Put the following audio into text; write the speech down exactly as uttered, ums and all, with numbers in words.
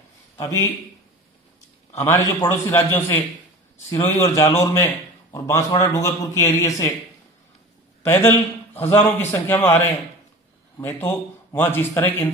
अभी हमारे जो पड़ोसी राज्यों से सिरोही और जालोर में और बांसवाड़ा डूंगरपुर के एरिया से पैदल हजारों की संख्या में आ रहे हैं। मैं तो वहां जिस तरह की।